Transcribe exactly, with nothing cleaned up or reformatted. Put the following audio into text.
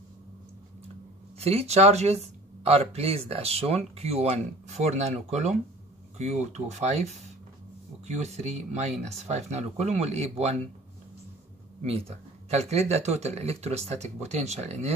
Three charges are placed as shown: Q one four nanocoulomb، Q two five، و Q three minus five nanocoulomb، وال A ب one meter. Calculate the total electrostatic potential energy.